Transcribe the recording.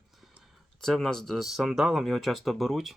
Це в нас з сандалом, його часто беруть.